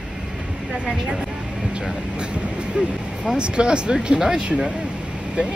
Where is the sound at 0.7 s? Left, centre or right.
Right.